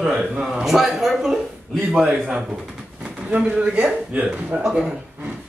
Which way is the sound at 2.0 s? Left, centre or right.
Right.